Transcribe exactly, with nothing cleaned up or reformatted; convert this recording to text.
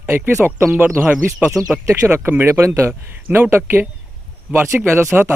एकवीस ऑक्टोंबर दोन हजार वीसपासून प्रत्यक्ष रक्कम मिळेपर्यंत नऊ टक्के वार्षिक व्याजासह.